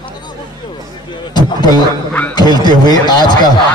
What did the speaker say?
Football खेलते हुए आज का।